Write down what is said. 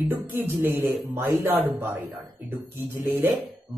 ഇടുക്കി ജില്ലയിലെ മയിലാടുംപാറയിലാണ്. ഇടുക്കി ജില്ലയിലെ